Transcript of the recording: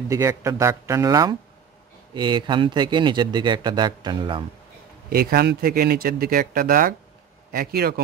দিকে একটা দাগ টানলাম, এখান থেকে নিচের দিকে একটা দাগ টানলাম, এখান থেকে নিচের দিকে একটা দাগ, একই রকম।